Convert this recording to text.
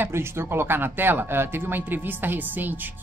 Pro editor colocar na tela, teve uma entrevista recente.